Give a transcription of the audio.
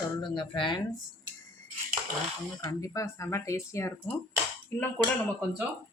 சொல்லுங்கள் ஃப்ரெண்ட்ஸ். கொஞ்சம் கண்டிப்பாக செம்ம டேஸ்டியாக இருக்கும். இன்னும் கூட நம்ம கொஞ்சம்.